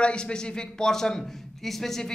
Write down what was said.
Specific person, specific.